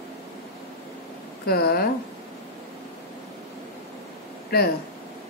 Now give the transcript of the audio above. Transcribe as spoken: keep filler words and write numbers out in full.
क, ड।